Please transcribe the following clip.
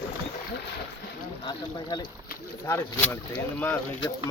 আসাম ভাই খালি ঝাড়ে ঝুড়ি মারছে, কিন্তু মাছ।